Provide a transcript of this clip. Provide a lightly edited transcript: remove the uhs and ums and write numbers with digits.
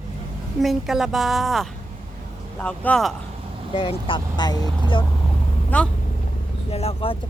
มิงกะลาบา เราก็ เดินกลับไปที่รถ เนาะ เดี๋ยวเราก็จะ